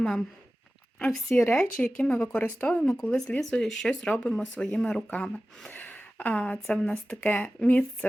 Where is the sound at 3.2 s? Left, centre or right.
Left.